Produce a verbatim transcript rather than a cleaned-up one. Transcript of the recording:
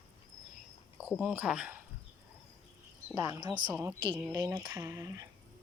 คุ้มค่ะ ด่างทั้งสองกิ่งเลยนะคะ